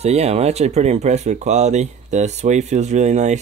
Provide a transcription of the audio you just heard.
So yeah, I'm actually pretty impressed with quality. The suede feels really nice.